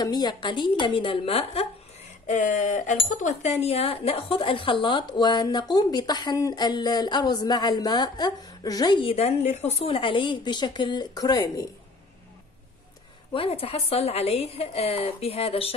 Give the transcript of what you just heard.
كمية قليلة من الماء. الخطوة الثانية نأخذ الخلاط ونقوم بطحن الأرز مع الماء جيدا للحصول عليه بشكل كريمي، ونتحصل عليه بهذا الشكل.